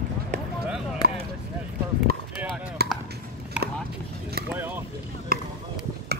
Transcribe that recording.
That one I had. That's perfect. Yeah, I know. Way off.